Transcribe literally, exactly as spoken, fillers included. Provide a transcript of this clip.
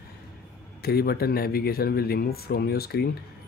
Three button navigation will remove from your screen.